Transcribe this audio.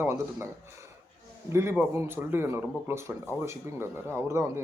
வந்துட்டு இருந்தாங்க. லில்லி பாபுன்னு சொல்லிட்டு என்னோட ரொம்ப க்ளோஸ் ஃப்ரெண்ட், அவரும் ஷிப்பிங்கில் இருந்தார். அவர் தான் வந்து.